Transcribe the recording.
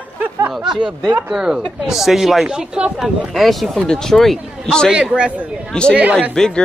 No, she a big girl. You say you like. She comfortable. And she from Detroit. You say aggressive. You say you like big girls.